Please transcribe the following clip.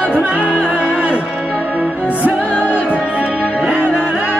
Már zöld levelek.